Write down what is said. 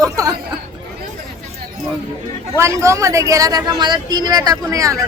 One go मध्ये गेला त्याचा, मला तीन वेळा टाकूनही आला.